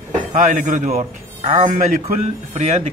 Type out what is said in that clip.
هاي ال grid work عامة لكل free end.